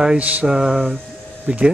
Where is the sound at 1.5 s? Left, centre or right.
Right.